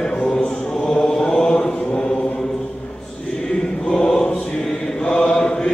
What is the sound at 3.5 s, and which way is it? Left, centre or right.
Choir, centre.